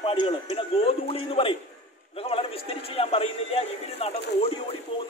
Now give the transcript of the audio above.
പാടികൾ. പിന്നെ ഗോധൂളി എന്ന് പറയും. ഇതൊക്കെ വളരെ വിസ്തരിച്ച് ഞാൻ പറയുന്നില്ല. ഇവര് നടന്ന് ഓടി ഓടി പോകുന്ന.